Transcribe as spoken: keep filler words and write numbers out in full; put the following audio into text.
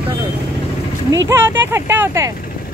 मीठा होता है, खट्टा होता है?